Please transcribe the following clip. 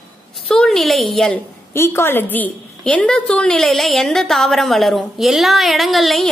சூழ்நிலையியல், ecology. எந்த சூழ்நிலையில எந்த தாவரம் வளரும், எல்லா இடங்கள்லையும்.